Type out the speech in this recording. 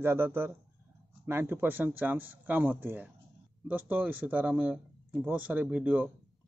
ज़्यादातर 90% चांस कम होती है। दोस्तों, इसी तरह मैं बहुत सारे वीडियो।